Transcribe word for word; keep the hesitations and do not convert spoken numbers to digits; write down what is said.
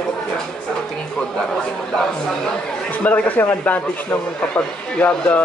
Yan. Pero tingin ko darating at darating. Mas malaki kasi ang advantage ng kapag you have the